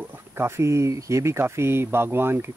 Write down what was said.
काफ़ी ये भी काफ़ी बागवान।